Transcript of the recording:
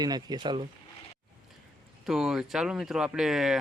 નાખીએ. ચાલો તો ચાલો મિત્રો, આપણે.